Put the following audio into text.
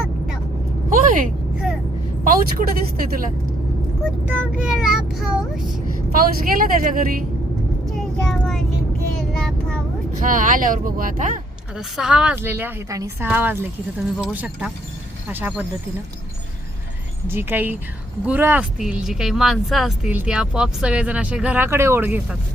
होय, पाऊच कुठं दिसतोय तुला? कुठं गेला पाऊस? पाऊस गेला त्याच्या घरी. त्याच्यावानी गेला पाऊस. हा, आल्यावर बघू आता. आता 6 वाजलेले आहेत आणि 6 वाजले की इथं तुम्ही बघू शकता अशा पद्धतीनं जी काही गुरं असतील, जी काही माणसं असतील, ती आपोआप सगळेजण असे घराकडे ओढ घेतात.